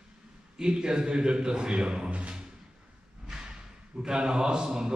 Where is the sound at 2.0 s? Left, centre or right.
Right.